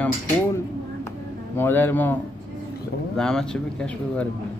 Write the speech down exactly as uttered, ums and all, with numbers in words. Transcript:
پول مادر ما زحمت چه بکش ببره.